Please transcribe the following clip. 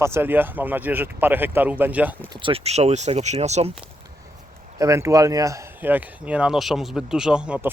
Facelię. Mam nadzieję, że tu parę hektarów będzie. No to coś pszczoły z tego przyniosą. Ewentualnie jak nie nanoszą zbyt dużo, no to